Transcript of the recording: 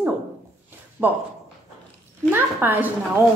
Bom, na página